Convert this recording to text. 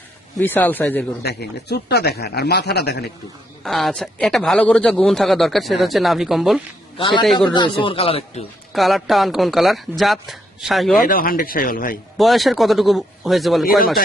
বিশাল সাইজের গরু। দেখেন চুটটা দেখান আর মাথাটা দেখান একটু। আচ্ছা, একটা ভালো গরু যা গুণ থাকা দরকার সেটা হচ্ছে নাভি কম্বল, সেটাই গরু রয়েছে। কালার একটু। কালারটা আনকমন কালার, জাত শাহিওয়াল। এটাও 100 শাহিওয়াল ভাই। বয়সের কতটুকু হয়েছে বলেন, কয় মাস?